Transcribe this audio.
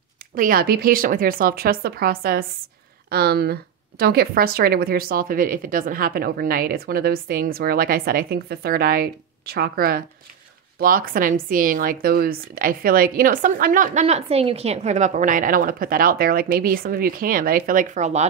But yeah, be patient with yourself. Trust the process. Don't get frustrated with yourself if it doesn't happen overnight. It's one of those things where, like I said, I think the third eye chakra blocks that I'm seeing, like those, I feel like, you know, I'm not saying you can't clear them up overnight. I don't want to put that out there. Like maybe some of you can, but I feel like for a lot